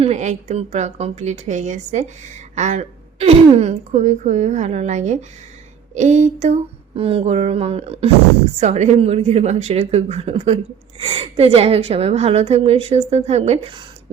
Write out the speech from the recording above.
একদম পুরো কমপ্লিট হয়ে গেছে। আর খুবই খুবই ভালো লাগে। এই তো গরুর মাংস, সরি মুরগির মাংস রেখে গরুর মাংস। তো যাই হোক, সবাই ভালো থাকবেন, সুস্থ থাকবেন।